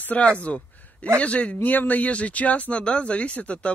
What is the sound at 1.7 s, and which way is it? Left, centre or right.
Speech, left.